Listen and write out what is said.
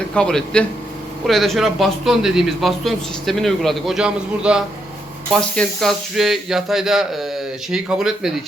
Kabul etti. Buraya da şöyle baston dediğimiz baston sistemini uyguladık. Ocağımız burada. Başkent gaz şuraya yatayda şeyi kabul etmediği için.